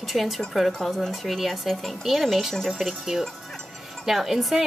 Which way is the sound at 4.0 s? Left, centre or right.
Centre.